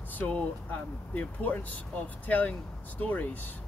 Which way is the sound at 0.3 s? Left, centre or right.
Left.